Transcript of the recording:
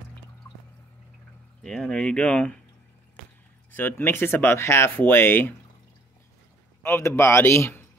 Yeah, there you go. So it mixes about halfway of the body.